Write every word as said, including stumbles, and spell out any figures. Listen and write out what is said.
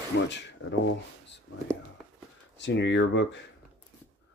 Much at all. It's my uh, senior yearbook.